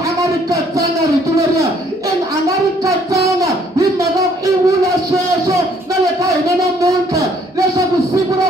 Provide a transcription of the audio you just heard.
A nga ri katsanga rito leriya, a nga ri katsanga hi mhaka i vula sweswo na le ka hina namuntlha leswaku siku ra.